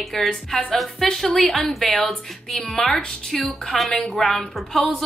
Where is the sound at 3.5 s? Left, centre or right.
Centre.